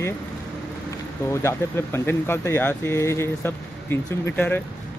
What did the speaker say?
तो जाते पहले पंचर निकालते यहाँ से सब 300 मीटर।